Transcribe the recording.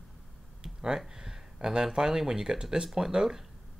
Right? And then finally, when you get to this point load,